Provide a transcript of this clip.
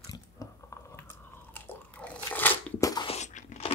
(no speech)